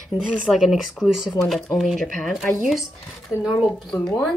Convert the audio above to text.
And this is like an exclusive one that's only in Japan. I use the normal blue one.